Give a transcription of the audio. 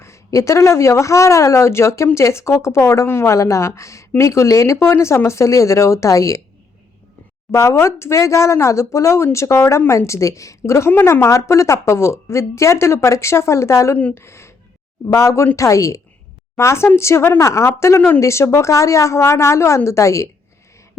ఇతరుల వ్యవహారాలలో జోక్యం చేసుకోకపోవడం వలన మీకు లేనిపోని సమస్యలు ఎదురవుతాయి. భావోద్వేగాలను అదుపులో ఉంచుకోవడం మంచిది. గృహమున మార్పులు తప్పవు. విద్యార్థులు పరీక్షా ఫలితాలు బాగుంటాయి. మాసం చివరన ఆప్తుల నుండి శుభకార్యాహ్వానాలు అందుతాయి.